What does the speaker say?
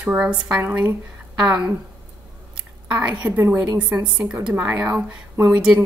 Churros finally. I had been waiting since Cinco de Mayo when we didn't